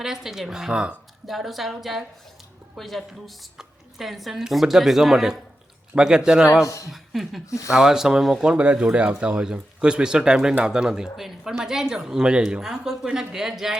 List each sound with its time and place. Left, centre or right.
0.0 s speech: centre
1.3 s a woman's voice: centre
6.7 s speech: left
6.9 s speech: centre